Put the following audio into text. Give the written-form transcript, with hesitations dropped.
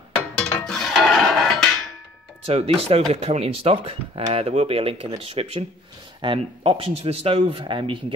So these stoves are currently in stock. There will be a link in the description. Options for the stove, you can get